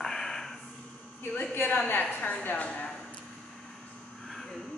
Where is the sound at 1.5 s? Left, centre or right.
Left.